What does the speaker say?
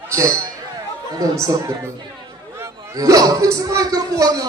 Check. I done something, man. Yo, fix the microphone.